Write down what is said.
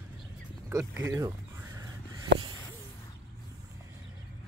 Good girl.